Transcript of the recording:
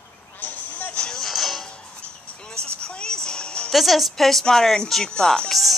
This is Postmodern Jukebox.